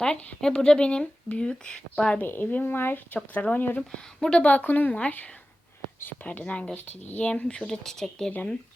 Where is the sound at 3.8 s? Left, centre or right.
Centre.